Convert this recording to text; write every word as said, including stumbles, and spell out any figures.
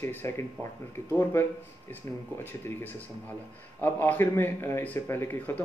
Second partner के तौर पर इसने उनको अच्छे तरीके से संभाला। अब आखिर में, इससे पहले कि ख़त्म।